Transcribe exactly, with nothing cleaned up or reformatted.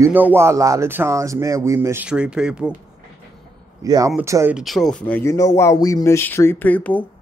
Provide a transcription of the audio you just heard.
You know why a lot of times, man, we mistreat people? Yeah, I'm gonna tell you the truth, man. You know why we mistreat people?